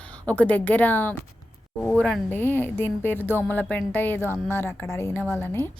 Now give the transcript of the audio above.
ఒక దగ్గర ఊరండి, దీని పేరు దోమలపెంట ఏదో అన్నారు అక్కడ అడిగిన వాళ్ళని.